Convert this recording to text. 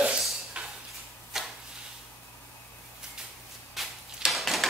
Yes.